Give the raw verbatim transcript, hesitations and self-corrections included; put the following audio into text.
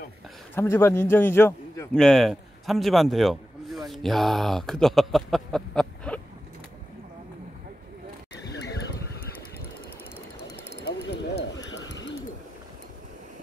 삼지반 인정이죠? 인정. 네, 삼지반 돼요. 삼지반 인정. 야, 크다. 잡으셨네.